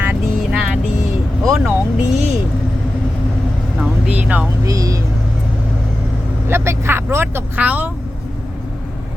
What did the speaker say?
ดีนาดี โอ้หนองดี หนองดีหนองดี แล้วไปขับรถกับเขา